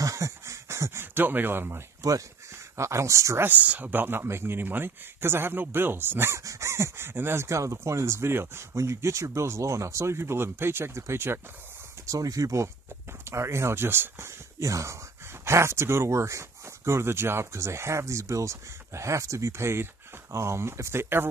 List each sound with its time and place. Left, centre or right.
0.0 s a sound: right
1.1 s speech: right
2.0 s speech: right
2.8 s speech: right
3.4 s speech: right
6.4 s speech: right
12.1 s speech: right
13.2 s speech: right
14.6 s speech: right